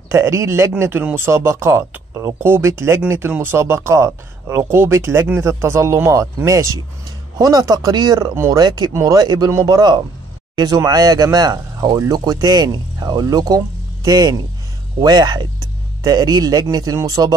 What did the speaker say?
تقرير لجنة المسابقات، عقوبة لجنة المسابقات، عقوبة لجنة التظلمات. ماشي. هنا تقرير مراقب المباراة. ركزوا معايا يا جماعة، هقول لكم تاني. واحد، تقرير لجنة المسابقات.